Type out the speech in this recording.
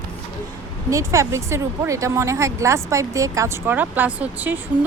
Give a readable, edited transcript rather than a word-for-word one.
Net ফ্যাব্রিক্সের উপর এটা মনে হয় গ্লাস পাইপ দিয়ে কাজ করা, প্লাস হচ্ছে সুন্দর।